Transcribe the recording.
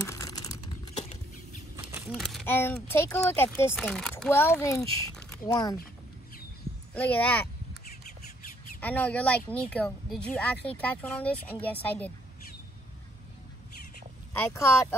And take a look at this thing, 12-inch worm. Look at that. I know you're like, Nico, did you actually catch one on this? And yes, I did. I caught